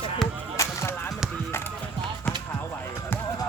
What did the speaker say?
มัน balance มันดี ทางขาวไหว